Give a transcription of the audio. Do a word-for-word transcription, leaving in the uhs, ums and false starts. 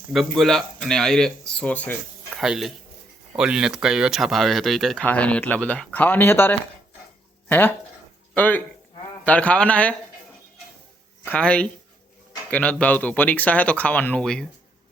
ગબગોલા અને આયરે સોસ હે, ખાઈ લઈ. ઓલીને તો કઈ ઓછા ભાવે હે તો એ કઈ ખાહે નહીં એટલા બધા. ખાવાની હે તારે? હે ઓય, તારે ખાવાના હે? ખાહે ઈ? કે નથી ભાવતું? પરીક્ષા હે તો ખાવાનું ન હોય.